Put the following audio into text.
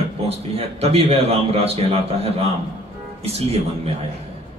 पहुंचती है, तभी वह रामराज कहलाता है। राम इसलिए वन में आया है।